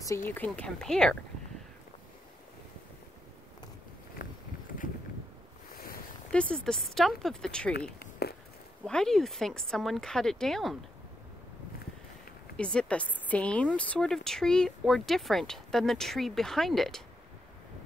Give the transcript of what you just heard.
So you can compare. This is the stump of the tree. Why do you think someone cut it down? Is it the same sort of tree or different than the tree behind it?